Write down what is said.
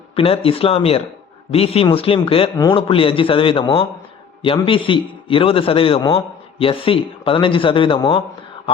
பின்னர் இஸ்லாமியர் PC முஸ்லீம்க்கு 3.5%மும், MBC 20%மும், SC 15%மும்.